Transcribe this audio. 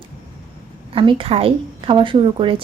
আমি খাওয়া শুরু করেছি।